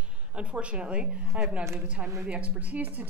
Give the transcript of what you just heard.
Unfortunately, I have neither the time nor the expertise to